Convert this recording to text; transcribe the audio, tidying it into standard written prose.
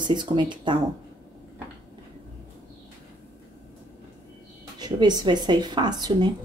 Vocês como é que tá, ó. Deixa eu ver se vai sair fácil, né?